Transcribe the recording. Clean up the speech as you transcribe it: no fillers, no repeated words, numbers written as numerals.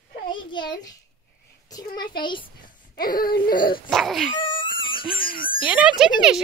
Try again. Tickle my face. Oh no. You're not ticklish.